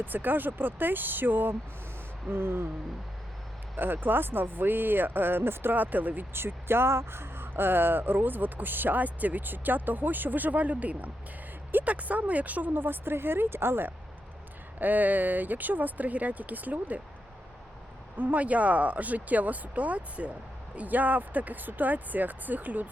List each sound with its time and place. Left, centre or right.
0.0 s speech: right
3.8 s speech: right
6.3 s speech: right
14.8 s speech: right
18.2 s speech: right